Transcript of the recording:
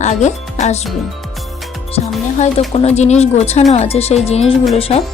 আগে আসবে। সামনে হয়তো কোনো জিনিস গোছানো আছে, সেই জিনিসগুলো সব।